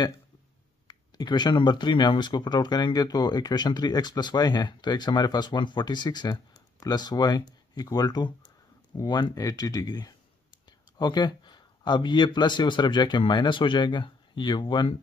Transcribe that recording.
Equation number 3 में हम इसको पुट आउट करेंगे तो equation 3 x plus Y है, तो x हमारे पास 146 है plus y equal to 180 degree. Okay, अब ये प्लस है उस तरफ जाके माइनस हो जाएगा, ये 1।